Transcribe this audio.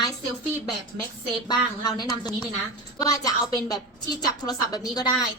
เซลฟี่แบบ MagSafe บ้าง เราแนะนำตัวนี้เลยนะ ว่าจะเอาเป็นแบบที่จับโทรศัพท์แบบนี้ก็ได้